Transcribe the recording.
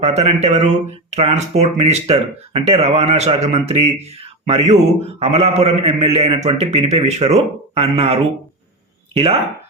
అతనంటే ఎవరు? Transport minister అంటే రవాణా శాఖ మంత్రి మరియు అమలాపురం ఎమ్మెల్యే అయినటువంటి పినిపే విశ్వరూప్ అన్నారు. ఇలా.